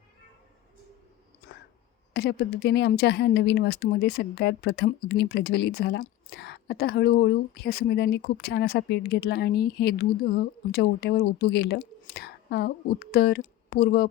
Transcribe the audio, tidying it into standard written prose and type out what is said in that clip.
अशा पद्धतीने आमच्या ह्या नवीन वास्तूमध्ये सगळ्यात प्रथम अग्नी प्रज्वलित झाला. आता हळूहळू ह्या समिधांनी खूप छान असा पेट घेतला आणि हे दूध आमच्या ओट्यावर ओतू गेलं. उत्तर, पूर्व.